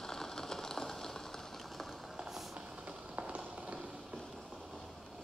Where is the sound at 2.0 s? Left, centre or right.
Centre.